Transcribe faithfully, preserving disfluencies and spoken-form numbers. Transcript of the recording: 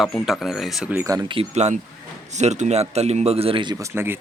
कापून टाकणार आहे सगळी, कारण की प्लांट जर तुम्ही आत्ता लिंब जर ह्याच्यापासून घेत.